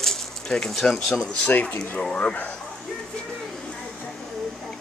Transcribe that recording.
Taking some of the safety Zorb.